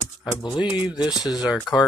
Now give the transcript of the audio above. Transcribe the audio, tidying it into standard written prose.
I believe this is our car.